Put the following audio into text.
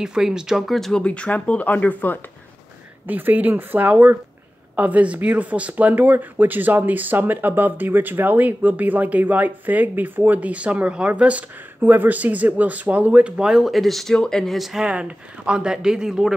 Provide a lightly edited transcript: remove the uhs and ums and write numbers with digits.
Ephraim's drunkards will be trampled underfoot. The fading flower of his beautiful splendor, which is on the summit above the rich valley, will be like a ripe fig before the summer harvest. Whoever sees it will swallow it while it is still in his hand. On that day the Lord